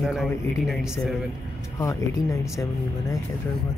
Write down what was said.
1897। हाँ, 1897 में बना है हैदराबाद।